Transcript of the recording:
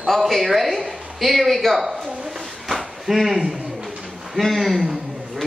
Okay, ready? Here we go.